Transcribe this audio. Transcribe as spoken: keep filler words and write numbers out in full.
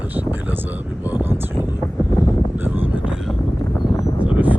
Elazığ'a bir bağlantı yolu devam ediyor. Tabii.